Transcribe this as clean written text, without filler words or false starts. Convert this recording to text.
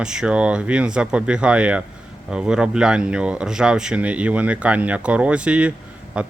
Що він запобігає вироблянню ржавчини і виникання корозії, а